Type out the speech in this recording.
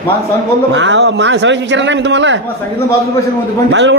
माणसानं बोललो. माणसाला विचारा नाही मी तुम्हाला. तुम्हाला सांगितलं बाजूला बसेल मध्ये पण. बाजूला.